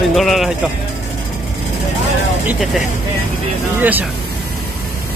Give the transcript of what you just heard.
に乗らないと。いてて。よいしょ。